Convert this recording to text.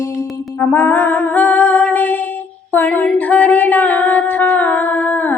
मा म्हणे पंढरीनाथा.